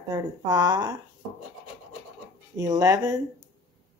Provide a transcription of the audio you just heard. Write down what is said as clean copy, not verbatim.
35, 11.